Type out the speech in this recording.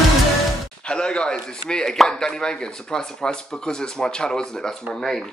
Hello guys, it's me again, Danny Mangan. Surprise, surprise, because it's my channel, isn't it? That's my name.